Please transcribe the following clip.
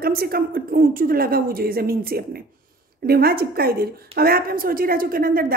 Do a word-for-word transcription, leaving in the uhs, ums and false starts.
કમસે કમ એટલું ઊંચું તો લગાવવું જોઈએ જમીનથી આપણે, ને વહાં ચિપકાવી દેજો. હવે આપ એમ સોચી રહ્યા છો કે એના અંદર.